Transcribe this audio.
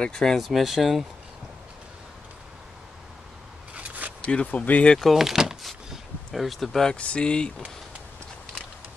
Transmission. Beautiful vehicle. There's the back seat.